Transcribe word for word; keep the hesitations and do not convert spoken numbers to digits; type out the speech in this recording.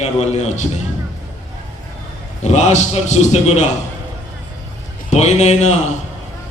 గారి వల్లనే వచ్చినాయి. రాష్ట్రం చూస్తే కూడా పోయినైనా.